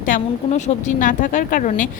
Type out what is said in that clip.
তেমন কোনো সবজি না থাকার কারণে।